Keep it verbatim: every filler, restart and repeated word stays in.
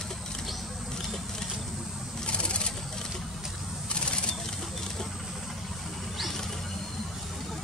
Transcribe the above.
(no speech)